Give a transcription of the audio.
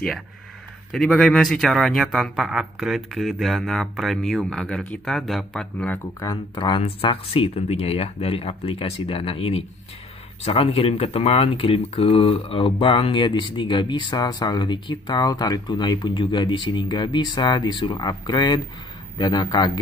Ya. Jadi bagaimana sih caranya tanpa upgrade ke Dana Premium agar kita dapat melakukan transaksi tentunya ya dari aplikasi Dana ini. Misalkan kirim ke teman, kirim ke bank ya, di sini nggak bisa, saldo digital, tarik tunai pun juga di sini nggak bisa, disuruh upgrade Dana KG.